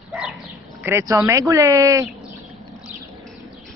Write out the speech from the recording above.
Crețomegule!